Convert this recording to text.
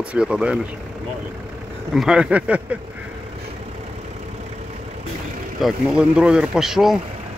Цвета, да, или? Так, ну Land Rover пошел.